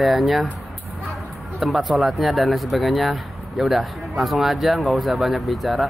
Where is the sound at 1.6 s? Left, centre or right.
Centre.